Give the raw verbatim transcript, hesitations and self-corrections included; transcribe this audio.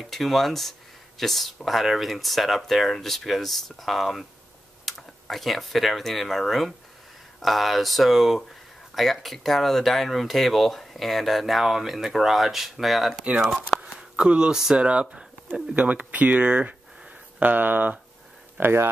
Two months. Just had everything set up there, and just because um, I can't fit everything in my room. Uh, so I got kicked out of the dining room table, and uh, now I'm in the garage, and I got, you know, cool little setup. Got my computer. Uh, I got